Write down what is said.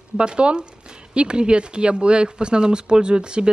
Батон и креветки. Я их в основном использую себе.